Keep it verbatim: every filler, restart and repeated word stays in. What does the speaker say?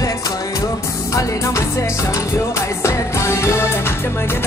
Flex on you. All in on my section, you. I said on you. Them I get.